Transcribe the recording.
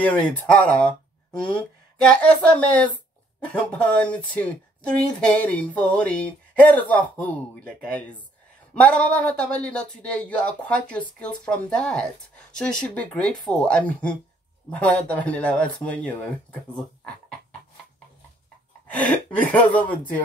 Re thara. Ka SMS 1 2 3 13 14. Here is a whole guys. Mara ba bangata ba lena today, you acquired your skills from that. So you should be grateful. I mean, ba bangata ba lena ba tsmonyoba because of.